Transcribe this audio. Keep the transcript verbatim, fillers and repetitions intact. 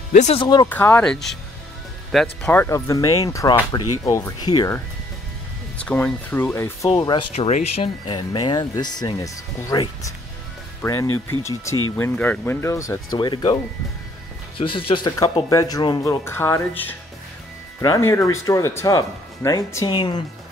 This is a little cottage that's part of the main property over here. It's going through a full restoration, and man, this thing is great. Brand new P G T WinGuard windows, that's the way to go. So this is just a couple bedroom little cottage, but I'm here to restore the tub. nineteen